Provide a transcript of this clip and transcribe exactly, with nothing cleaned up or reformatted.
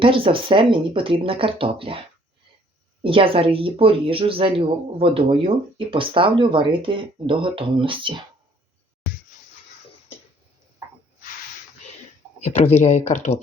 Перш за все, мені потрібна картопля. Я зараз її поріжу, залью водою і поставлю варити до готовності. Я провіряю картоплю.